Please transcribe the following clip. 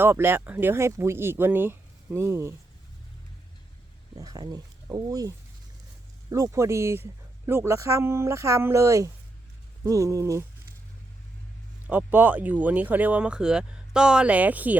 รอบแล้ว เดี๋ยวให้ปุ๋ยอีกวันนี้ นี่ นะคะนี่อุ้ย ลูกพอดี ลูกละคำละคำเลย นี่นี่นี่ อเปาะอยู่อันนี้เขาเรียกว่ามะเขือตอแหลเขียว